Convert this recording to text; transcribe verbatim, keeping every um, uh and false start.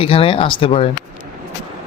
এখানে আসতে পারেন।